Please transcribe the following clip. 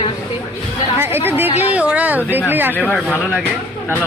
হ্যাঁ, এটা দেখলেই ওরা দেখলেই আসতে পারবে। ভালো লাগে তাহলে।